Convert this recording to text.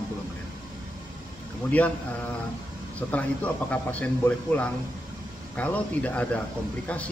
Menit. Kemudian setelah itu apakah pasien boleh pulang? Kalau tidak ada komplikasi.